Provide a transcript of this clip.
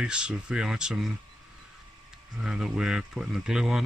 Piece of the item that we're putting the glue on.